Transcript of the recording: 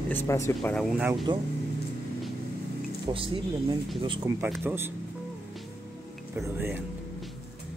Espacio para un auto, posiblemente dos compactos, pero vean.